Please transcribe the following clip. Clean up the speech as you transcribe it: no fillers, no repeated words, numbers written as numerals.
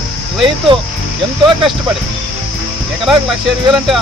రైతు ఎంతో కష్టపడి ఎకరాకు 1,20,000 అంటే.